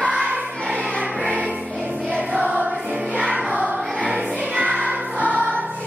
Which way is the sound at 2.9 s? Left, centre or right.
Right.